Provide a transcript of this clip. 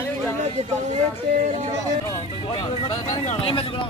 लगदा ऐ तेरा।